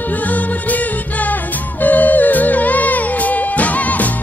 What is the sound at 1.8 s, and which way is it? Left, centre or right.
Music, left.